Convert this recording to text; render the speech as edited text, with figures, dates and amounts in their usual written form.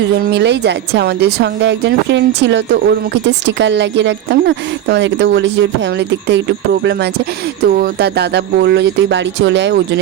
দুজন মিলেই যাচ্ছে। আমাদের সঙ্গে একজন ফ্রেন্ড ছিল, তো ওর মুখে যে স্টিকার লাগিয়ে রাখতাম না, তোমাদেরকে তো বলেছি যে ওর ফ্যামিলির দিক থেকে একটু প্রবলেম আছে। তো তার দাদা বললো যে তুই বাড়ি চলে আয়, ওর জন্য।